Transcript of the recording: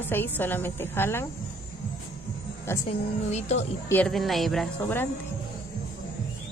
Ahí solamente jalan, hacen un nudito y pierden la hebra sobrante.